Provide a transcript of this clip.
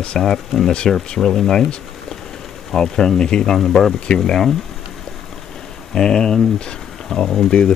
Sap and the syrup's really nice. I'll turn the heat on the barbecue down and I'll do the